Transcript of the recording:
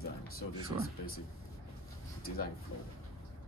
So this is basic design flow.